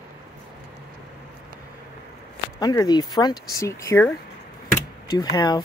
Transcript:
Under the front seat here, do have